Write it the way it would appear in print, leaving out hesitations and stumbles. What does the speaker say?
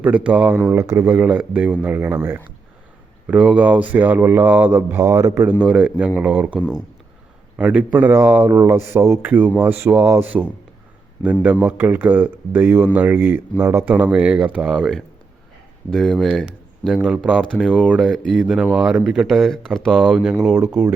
പ്പെടുത്താനുള്ള കൃപകളെ ദൈവം നൽകണമേ. രോഗാവസ്ഥയാൽ വല്ലാതെ ഭാരപ്പെടുന്നവരെ ഞങ്ങൾ ഓർക്കുന്നു. അടിപ്പിണരാലുള്ള സൗഖ്യവും ആശ്വാസവും നിൻ്റെ മക്കൾക്ക് ദൈവം നൽകി നടത്തണമേ കർത്താവേ. ദൈവമേ, ഞങ്ങൾ പ്രാർത്ഥനയോടെ ഈ ദിനം ആരംഭിക്കട്ടെ. കർത്താവ് ഞങ്ങളോട് കൂടി.